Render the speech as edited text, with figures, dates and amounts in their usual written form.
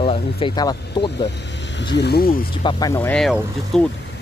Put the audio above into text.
Enfeitar ela toda de luz, de Papai Noel, de tudo.